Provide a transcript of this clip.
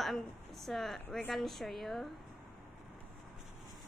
So we're gonna show you.